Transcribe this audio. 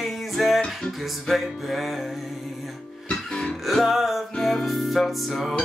Cause baby, love never felt so.